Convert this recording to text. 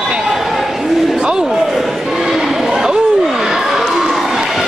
Oh. Oh.